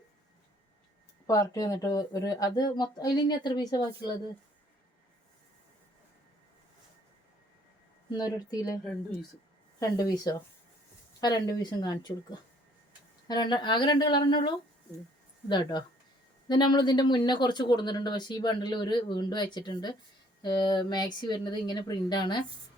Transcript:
Party വന്നിട്ട് ഒരു അത് മൊത്തം അതിലിനി എത്ര പീസാ ബാക്കിയുള്ളത്? ഇന്നൊരിടത്തില്ലേ? രണ്ട് പീസ്. രണ്ട് പീസോ? ആ രണ്ട് പീസും കാണിച്ചു കൊടുക്കുക. ആകെ രണ്ട് കളറന്നെ ഉള്ളൂ. ഇതാട്ടോ. ഇത് നമ്മളിതിന്റെ മുന്നേ കുറച്ച് കൊടുത്തിട്ടുണ്ട്. പക്ഷേ ഈ ബണ്ടിൽ ഒരു വീണ്ടും അയച്ചിട്ടുണ്ട്. മാക്സി വരുന്നത് ഇങ്ങനെ പ്രിന്റാണ്.